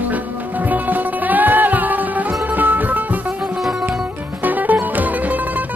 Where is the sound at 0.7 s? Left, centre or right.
Right.